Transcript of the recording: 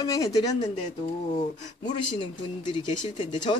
설명해 드렸는데도 모르시는 분들이 계실 텐데.